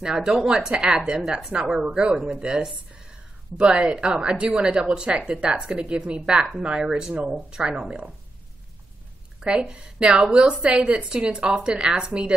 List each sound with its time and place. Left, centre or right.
0.0 s a woman's voice: centre
9.4 s a woman's voice: centre